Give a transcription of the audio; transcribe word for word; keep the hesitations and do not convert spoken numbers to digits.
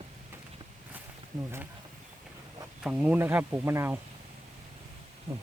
นู่นฮะ ฝั่งนู้นนะครับปลูกมะนาว